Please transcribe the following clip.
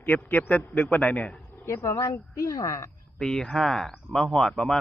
เก็บแต่ดึกปานใดเนี่ย เก็บประมาณตี 5 ตี 5มาหอดประมาณ